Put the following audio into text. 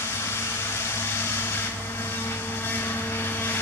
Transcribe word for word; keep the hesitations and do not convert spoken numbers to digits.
(no speech)